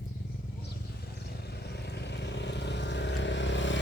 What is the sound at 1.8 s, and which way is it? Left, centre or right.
Vehicle, left.